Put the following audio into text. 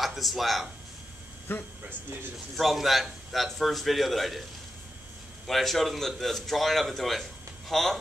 This lab from that first video that I did. When I showed them the drawing of it, they went, huh?